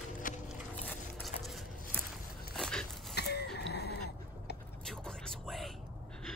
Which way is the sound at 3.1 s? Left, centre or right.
Left.